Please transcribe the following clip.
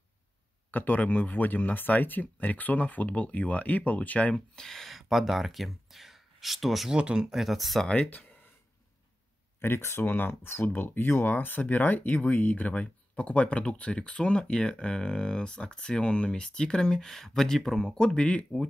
Который мы вводим на сайте Rexona Football UA и получаем подарки. Что ж, вот он этот сайт Rexona Football UA. Собирай и выигрывай. Покупай продукцию Rexona и с акционными стикерами. Вводи промокод, бери.